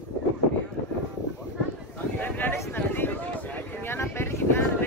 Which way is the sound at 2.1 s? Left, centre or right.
Left.